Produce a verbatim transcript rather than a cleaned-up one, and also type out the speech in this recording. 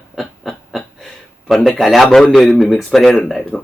പണ്ട് കലാഭവന്റെ ഒരു mimics parade ഉണ്ടായിരുന്നു.